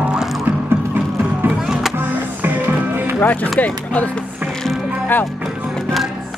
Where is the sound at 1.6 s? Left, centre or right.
Centre.